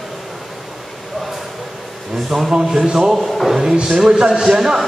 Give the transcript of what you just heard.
双方选手究竟谁会站起来呢？